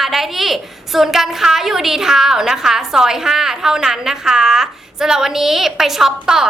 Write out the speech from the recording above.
ได้ที่ศูนย์การค้ายูดีทาวน์นะคะ ซอย 5 เท่านั้นนะคะสำหรับวันนี้ไปช็อปต่อ